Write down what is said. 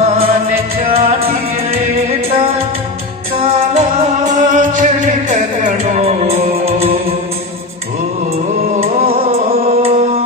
ಚಾಟಿಯ ಏಟ ಕಾಲ ಕ್ಷಣಿಕ ಕಣೋ. ಓ.